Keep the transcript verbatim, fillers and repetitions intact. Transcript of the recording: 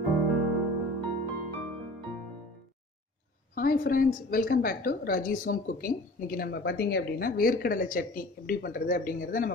Hi friends, welcome back to Raji's home cooking. இன்றைக்கி நம்ம பார்த்தீங்க அப்படின்னா வேர்க்கடலை சட்னி எப்படி பண்ணுறது அப்படிங்கிறத நம்ம